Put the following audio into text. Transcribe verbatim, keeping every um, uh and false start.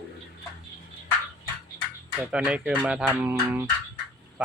แต่ตอนนี้คือมาทำ